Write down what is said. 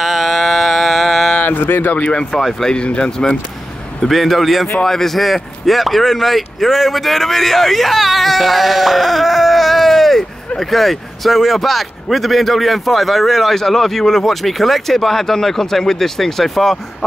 And the BMW M5, ladies and gentlemen. The BMW M5 is here. Yep, you're in, mate. You're in. We're doing a video. Yay! Okay, so we are back with the BMW M5. I realise a lot of you will have watched me collect it, but I have done no content with this thing so far.